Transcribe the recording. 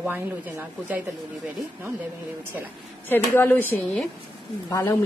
ဝိုင်းလိုချင်လားကိုကြိုက်တယ်လို့လေးပဲလေနော်။ လည်ပင်းလေးကိုချဲ့လိုက်။ ချဲ့ပြီးတော့လို့ရှိရင်ဘာလုပ်မ